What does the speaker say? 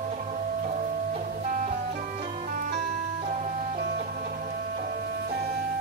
(no speech)